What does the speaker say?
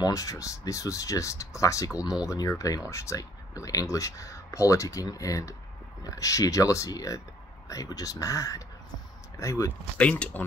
Monstrous. This was just classical Northern European, or I should say, really English politicking and sheer jealousy. They were just mad. They were bent on